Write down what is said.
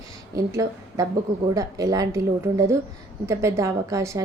ఇంట్లో డబ్బుకు కూడా ఎలాంటి లోటు ఉండదు. ఇంత పెద్ద అవకాశాన్ని.